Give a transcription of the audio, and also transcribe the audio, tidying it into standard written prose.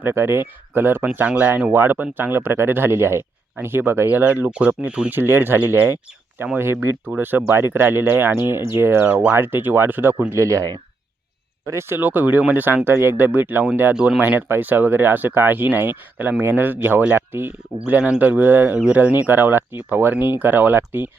प्रकारे कलर पण चांगला आहे आणि वाढ पण चांगल्या प्रकारे झालेली आहे. आणि हे बघा, याला खुरपणी थोडीशी लेट झालेली आहे, त्यामुळे हे बीट थोडंसं बारीक राहिलेलं आहे आणि जे वाढ, त्याची वाढसुद्धा खुंटलेली आहे. बरेचसे लोक व्हिडिओमध्ये सांगतात एकदा बीट लावून द्या, 2 महिन्यात पैसा वगैरे, असं काही नाही. त्याला मेहनत घ्यावं लागते, उगल्यानंतर विरळणी करावं लागते, फवारणी करावं लागते.